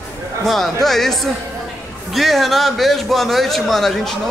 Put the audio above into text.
Mano, então é isso. Gui, Renan, beijo, boa noite, mano. A gente não